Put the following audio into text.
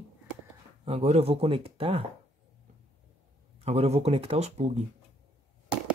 Agora eu vou conectar os plug.